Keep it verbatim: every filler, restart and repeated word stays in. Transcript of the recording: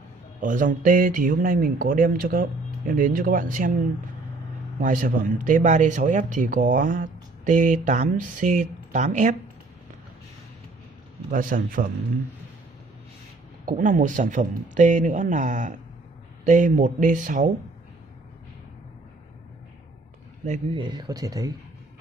Ở dòng T thì hôm nay mình có đem cho các đem đến cho các bạn xem, ngoài sản phẩm T ba D sáu F thì có T tám C tám F và sản phẩm cũng là một sản phẩm T nữa là T một D sáu. Đây quý vị có thể thấy.